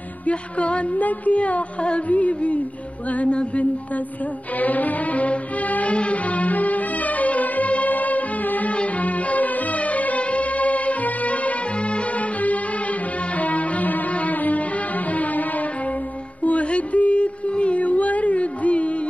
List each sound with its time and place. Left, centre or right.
0.3 s music: left
4.6 s music: left
16.4 s music: left